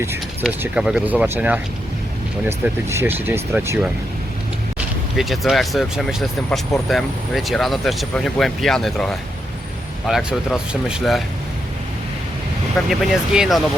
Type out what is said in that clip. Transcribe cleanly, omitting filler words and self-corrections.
Co jest ciekawego do zobaczenia, bo niestety dzisiejszy dzień straciłem. Wiecie co, jak sobie przemyślę z tym paszportem, wiecie, rano to jeszcze pewnie byłem pijany trochę, ale jak sobie teraz przemyślę, to pewnie by nie zginął, no bo